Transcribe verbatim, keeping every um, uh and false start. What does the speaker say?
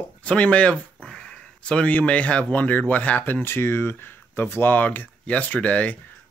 Some of you may have, some of you may have wondered what happened to the vlog yesterday.